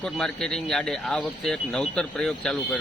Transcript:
Rajkot marketing યાર્ડે આ વખતે એક નવતર પ્રયોગ ચાલુ કર્યો.